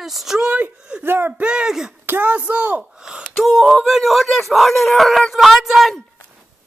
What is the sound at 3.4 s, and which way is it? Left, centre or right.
Speech, centre.